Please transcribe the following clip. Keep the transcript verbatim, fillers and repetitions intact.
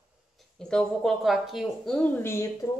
Então, eu vou colocar aqui um litro.